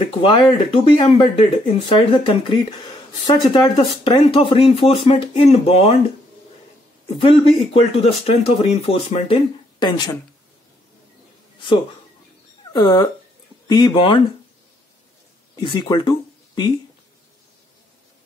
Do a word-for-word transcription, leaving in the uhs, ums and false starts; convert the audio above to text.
Required to be embedded inside the concrete such that the strength of reinforcement in bond will be equal to the strength of reinforcement in tension. So uh, P bond is equal to P.